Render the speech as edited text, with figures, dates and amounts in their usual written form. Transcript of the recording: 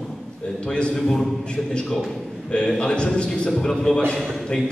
To jest wybór świetnej szkoły. Ale przede wszystkim chcę pogratulować tej